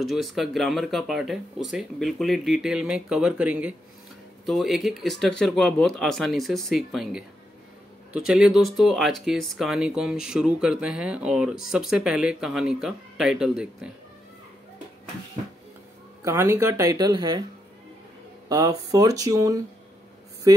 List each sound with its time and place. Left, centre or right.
0.0 s speech: centre
16.3 s speech: centre
18.5 s speech: centre